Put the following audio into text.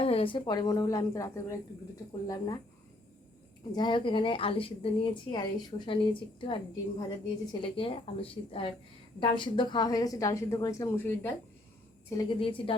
হয়ে গেছে, পরে মনে হলো আমি তো রাতের বেলা একটু ভিডিওটা করলাম না। যাই হোক, এখানে আলু সিদ্ধ নিয়েছি আর এই শসা নিয়েছি একটু, আর ডিম ভাজা দিয়েছি ছেলেকে। আলু সিদ্ধ আর ডাল সিদ্ধ খাওয়া হয়ে গেছে। ডাল সিদ্ধ করেছিলাম মুসুরির ডাল, ছেলেকে দিয়েছি ডাল।